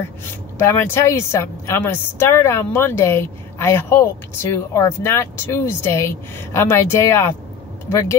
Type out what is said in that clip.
But I'm going to tell you something. I'm going to start on Monday, I hope to, or if not Tuesday, on my day off. We're getting